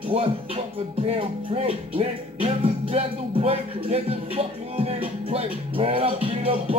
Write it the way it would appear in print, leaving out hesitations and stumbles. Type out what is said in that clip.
Boy, fuck a damn friend, nigga. This is the way that this fucking nigga play. Man, I beat up.